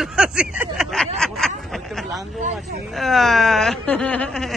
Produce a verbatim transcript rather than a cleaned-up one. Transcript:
Estoy temblando aquí. Ah.